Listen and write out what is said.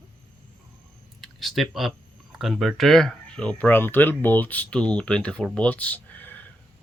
Step up converter. So from 12 volts to 24 volts.